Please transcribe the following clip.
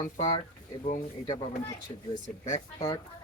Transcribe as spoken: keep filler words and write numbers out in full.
Part এবং এটা পাবেন হচ্ছে ড্রেসের ব্যাক পার্ট।